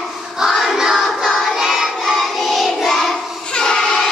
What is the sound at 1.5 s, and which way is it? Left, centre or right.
Child singing, centre.